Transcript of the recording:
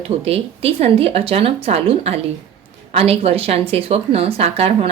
होते, ती संधी अचानक चालून आली. अनेक वर्षांचे स्वप्न साकार होणार.